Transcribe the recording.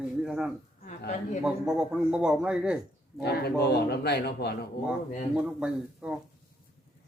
มีเท่านั้น ฝันเห็น บ่บอก เพิ่นบ่บอกไรเด้ ครับ เพิ่นบ่บอกลำไรเนาะพ่อเนาะ โอ้ แม่น มันลงไปก็